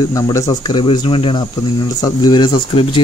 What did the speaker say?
നമ്മുടെ സബ്സ്ക്രൈബേഴ്സിന് വേണ്ടിയാണ്. അപ്പോൾ നിങ്ങൾ ഇതുവരെ സബ്സ്ക്രൈബ്.